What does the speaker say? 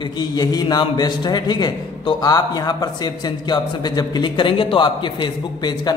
क्योंकि यही नाम बेस्ट है, ठीक है। तो आप यहाँ पर सेव चेंज के ऑप्शन पे जब क्लिक करेंगे तो आपके फेसबुक पेज का